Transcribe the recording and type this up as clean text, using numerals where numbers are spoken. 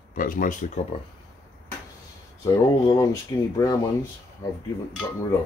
But it's mostly copper. So all the long skinny brown ones I've gotten rid of.